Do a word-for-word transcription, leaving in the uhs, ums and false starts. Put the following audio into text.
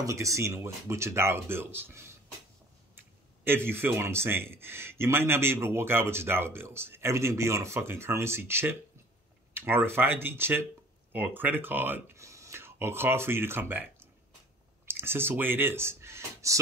A casino with, with your dollar bills. If you feel what I'm saying. You might not be able to walk out with your dollar bills. Everything be on a fucking currency chip, R F I D chip, or a credit card, or a card for you to come back. It's just the way it is. So